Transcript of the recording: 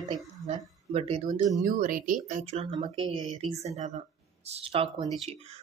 Type தாங்க. But இது வந்து நியூ வெரைட்டி. ஆக்சுவலாக நமக்கே ரீசெண்டாக தான் ஸ்டாக் வந்துச்சு.